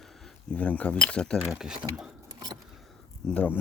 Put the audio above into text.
I w rękawiczce też jakieś tam drobne.